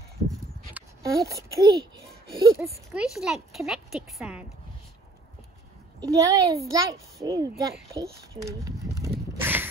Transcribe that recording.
It's squishy like kinetic sand. No, it's like food, like pastry.